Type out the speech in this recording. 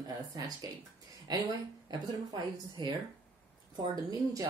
Snatch Game. Anyway, episode number 5 is here. For the mini.